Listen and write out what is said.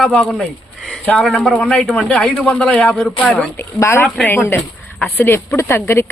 బాగున్నాయి. చాలా number 1 item అండి. 550 రూపాయలు. బాగా ట్రెండ్, అసలు ఎప్పుడు తగ్గని.